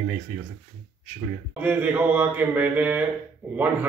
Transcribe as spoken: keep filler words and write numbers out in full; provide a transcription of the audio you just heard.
नहीं सही हो सकती। शुक्रिया। आपने देखा होगा कि मैंने वन।